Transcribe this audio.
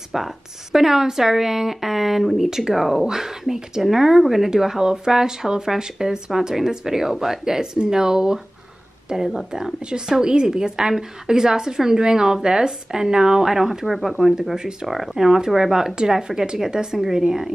spots. But now I'm starving and we need to go make dinner. We're gonna do a HelloFresh. HelloFresh is sponsoring this video, but you guys know that I love them. It's just so easy because I'm exhausted from doing all of this, and now I don't have to worry about going to the grocery store. I don't have to worry about, did I forget to get this ingredient?